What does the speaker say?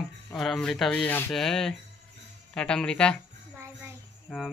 और अमृता भी यहाँ पे है। Tata Amrita, bye bye.